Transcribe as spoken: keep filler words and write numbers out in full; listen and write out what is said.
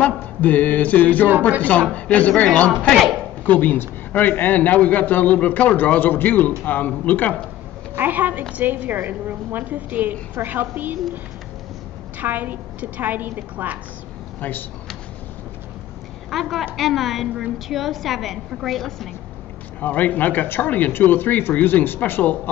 This is your birthday song. It is a very long, hey, cool beans. All right, and now we've got a little bit of color draws over to you, um, Luca. I have Xavier in room one fifty-eight for helping tidy to tidy the class. Nice. I've got Emma in room two oh seven for great listening. All right, and I've got Charlie in two oh three for using special